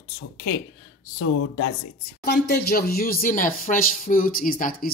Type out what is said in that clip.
Okay, so that's it. Advantage of using a fresh fruit is that it's